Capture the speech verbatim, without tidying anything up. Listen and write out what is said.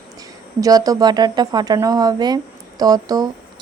যত বাটারটা ফাটানো হবে তত।